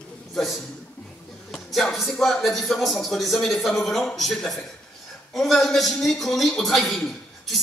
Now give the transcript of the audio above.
Facile. Tiens, tu sais quoi, la différence entre les hommes et les femmes au volant, je vais te la faire. On va imaginer qu'on est au driving. Tu